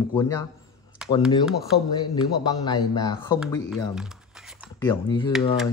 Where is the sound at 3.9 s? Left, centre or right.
Centre.